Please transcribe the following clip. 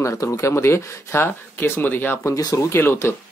तर थोडक्यामध्ये ह्या केसमध्ये हे आपण जे सुरू केलं होतं.